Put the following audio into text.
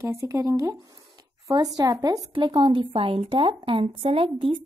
कैसे करेंगे? First step is click on the file tab and select the